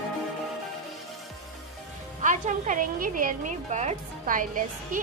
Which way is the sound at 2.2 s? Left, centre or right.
Right.